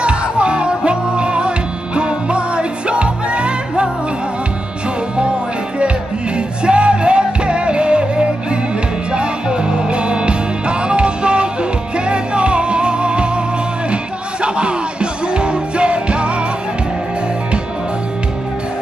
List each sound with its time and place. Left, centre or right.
0.0 s music: right
6.3 s music: right
14.4 s music: right